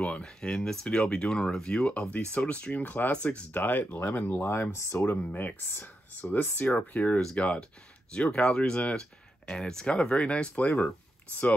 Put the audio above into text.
In this video, I'll be doing a review of the SodaStream Classix Diet Lemon Lime Soda Mix. So this syrup here has got 0 calories in it, and it's got a very nice flavor. So